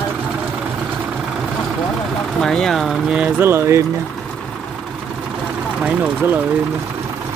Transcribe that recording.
Máy nghe rất là êm nha. Máy nổ rất là êm luôn.